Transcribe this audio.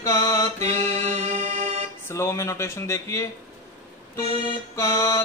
कातिल। स्लो में नोटेशन देखिए, तू का।